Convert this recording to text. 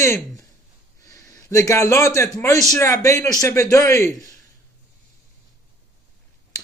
לגלות את משה רבינו שבדור.